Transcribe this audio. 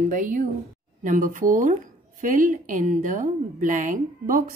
By you. Number 4. Fill in the blank box.